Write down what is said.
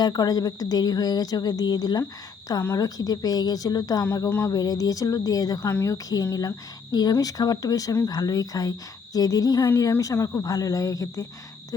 আর করা যাবে, একটু দেরি হয়ে গেছে, ওকে দিয়ে দিলাম। তো আমারও খিদে পেয়ে গেছিলো, তো আমাকেও মা বেড়ে দিয়েছিলো, দিয়ে দেখো আমিও খেয়ে নিলাম। নিরামিষ খাবারটা বেশ আমি ভালোই খাই, যেদিনই হয় নিরামিষ আমার খুব ভালো লাগে খেতে। তো।